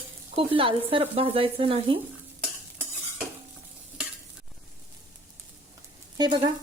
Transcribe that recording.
खूप लालसर भाजायचं नाही. हे बघा.